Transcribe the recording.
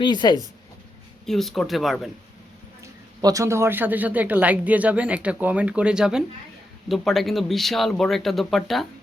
Free size use করতে পারবেন। পছন্দ হওয়ার সাথে সাথে একটা লাইক দিয়ে যাবেন, একটা কমেন্ট করে যাবেন। দোপাট্টা কিন্তু বিশাল বড় একটা দোপাট্টা।